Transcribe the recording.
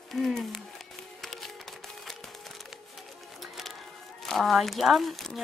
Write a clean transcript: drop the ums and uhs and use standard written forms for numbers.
Я